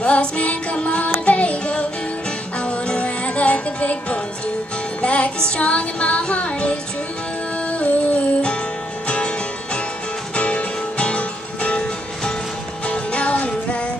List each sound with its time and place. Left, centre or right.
0.0 s music: left
10.3 s music: left